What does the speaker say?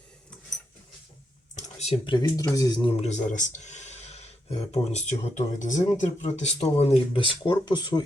Всім привіт, друзі! Знімлю зараз повністю готовий дозиметр, протестований без корпусу.